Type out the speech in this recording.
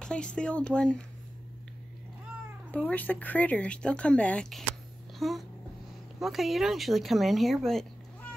Replace the old one. But where's the critters? They'll come back. Huh? Okay, you don't usually come in here, but.